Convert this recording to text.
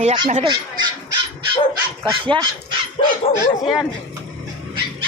Iyak na sa kasya. Kasya yan.